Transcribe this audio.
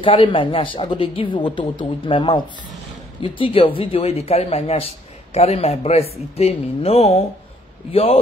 Carry my nyash, I go dey give you woto woto with my mouth. You think your video wey dey carry my nyash, carry my breast, e pay me? No. Your